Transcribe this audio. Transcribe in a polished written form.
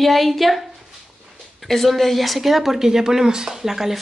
Y ahí ya es donde ella se queda porque ya ponemos la calefacción.